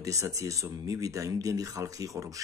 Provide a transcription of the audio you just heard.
როდესაც იესო მივიდა, იმდენი ხალხი იყო, რომ.